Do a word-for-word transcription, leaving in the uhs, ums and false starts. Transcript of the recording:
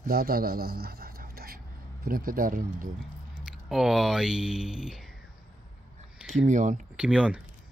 Da, da, da, da, da, da, da, uite așa. Punem pe de-a rândul. Oi. Chimion. Chimion.